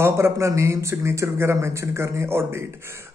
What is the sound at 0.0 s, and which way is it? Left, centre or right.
Speech, right.